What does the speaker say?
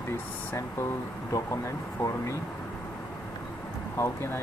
This sample document for me. How can I